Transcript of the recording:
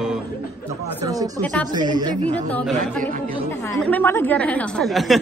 So, pagkatapos ng interview na to, meron kami pupuntahan. May mga nag-react sa likod.